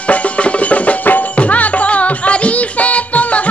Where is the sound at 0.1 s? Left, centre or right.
Left.